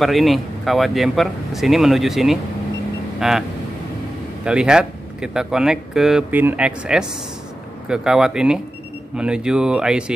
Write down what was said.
Ini kawat jumper ke sini menuju sini. Nah, kita lihat, kita connect ke pin XS ke kawat ini menuju IC.